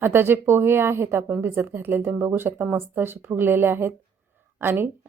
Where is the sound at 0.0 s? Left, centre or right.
Right.